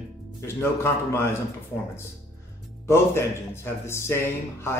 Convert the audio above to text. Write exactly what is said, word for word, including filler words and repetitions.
There's no compromise on performance. Both engines have the same high